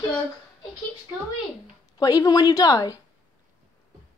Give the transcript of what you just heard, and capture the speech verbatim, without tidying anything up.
It keeps going. But even when you die?